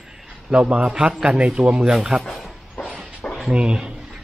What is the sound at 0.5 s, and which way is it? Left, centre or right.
A man's voice, right.